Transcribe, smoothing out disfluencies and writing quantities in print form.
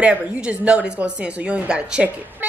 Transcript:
Whatever. You just know it's going to send, so you don't even got to check it.